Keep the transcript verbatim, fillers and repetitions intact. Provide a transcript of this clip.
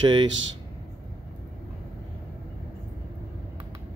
Chase.